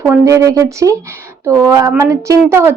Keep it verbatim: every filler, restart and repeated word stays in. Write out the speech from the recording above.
Phone দিয়ে রেখেছি। তো মানে চিন্তা হচ্ছে।